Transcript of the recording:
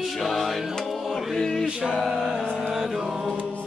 Shine or in shadow.